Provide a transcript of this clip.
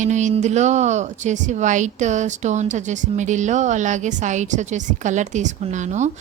నేను ఇందులో వచ్చేసి వైట్ స్టోన్స్ వచ్చేసి మిడిల్లో, అలాగే సైడ్స్ వచ్చేసి కలర్ తీసుకున్నాను.